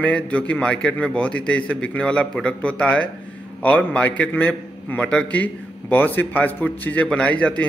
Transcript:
में, जो कि मार्केट में बहुत ही तेज़ी से बिकने वाला प्रोडक्ट होता है और मार्केट में मटर की बहुत सी फास्ट फूड चीज़ें बनाई जाती हैं।